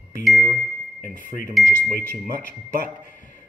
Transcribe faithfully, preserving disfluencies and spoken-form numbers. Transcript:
Beer and freedom just way too much, but